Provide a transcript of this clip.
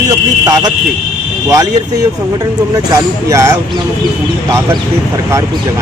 अपनी ताकत से ग्वालियर से ये संगठन जो हमने चालू किया है उसमें हम अपनी पूरी ताकत से सरकार को जगाएं।